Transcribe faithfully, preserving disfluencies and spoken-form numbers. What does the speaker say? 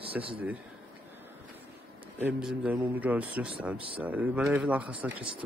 Hissəsidir. Evimizin də ümumi görüntüsü göstərim sizə. Mən evin arxasından keçid.